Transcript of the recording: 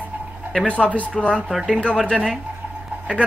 MS Office 2013 का version है। अगर